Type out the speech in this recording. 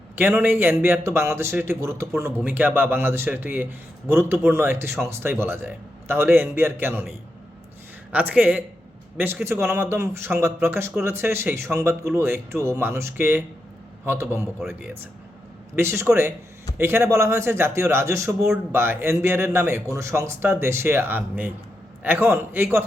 কেন নেই? এনবিআর তো বাংলাদেশের একটি গুরুত্বপূর্ণ ভূমিকা বা বাংলাদেশের একটি গুরুত্বপূর্ণ একটি সংস্থাই বলা যায়, তাহলে এনবিআর কেন নেই? আজকে বেশ কিছু গণমাধ্যম সংবাদ প্রকাশ করেছে, সেই সংবাদগুলো একটু মানুষকে হতভম্ব করে দিয়েছে। বিশেষ করে এখানে বলা হয়েছে জাতীয় রাজস্ব বোর্ড বা এনবিআর এর নামে কোনো সংস্থা দেশে আর নেই। এখন এই কথা।